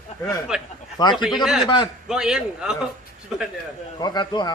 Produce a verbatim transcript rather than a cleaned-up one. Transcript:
เออฝากคลิปไปกับผู้ใหญ่บ้าน บอกเองเอา ขอการตัวหา